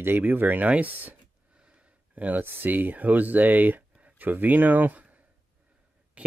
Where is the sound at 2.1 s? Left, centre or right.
Right.